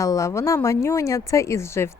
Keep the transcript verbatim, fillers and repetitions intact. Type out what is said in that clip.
Вона манюня, це із живця.